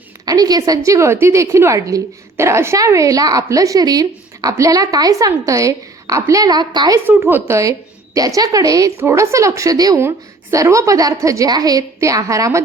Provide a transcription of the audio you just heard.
आणि केसांची गळती देखील वाढली. तर अशा वेळेला आपलं शरीर आपल्याला काय सांगतंय, आपल्याला काय सूट होतंय, त्याच्याकडे थोडंसं लक्ष देऊन सर्व पदार्थ जे आहेत ते आहारामध्ये.